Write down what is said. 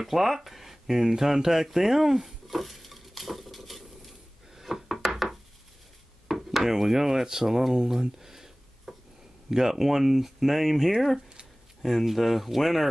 Clock and contact them. There we go. That's a little one. Got one name here, and the winner.